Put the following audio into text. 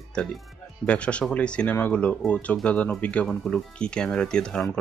ইত্যাদি। ব্যবসা সফল এই সিনেমাগুলো ও চোখ ধাঁধানো বিজ্ঞাপনগুলো কি ক্যামেরা দিয়ে ধারণ করা।